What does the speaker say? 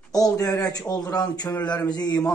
Ol deyərək olduran könüllərimizi iman.